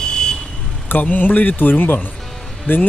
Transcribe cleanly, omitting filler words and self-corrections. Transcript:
Complete തുരുമ്പാണ്.